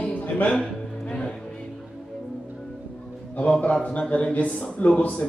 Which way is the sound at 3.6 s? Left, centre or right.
Left.